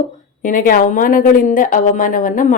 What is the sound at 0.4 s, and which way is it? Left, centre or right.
Speech, left.